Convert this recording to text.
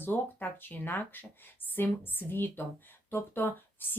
Так чи інакше з цим світом. Тобто всі.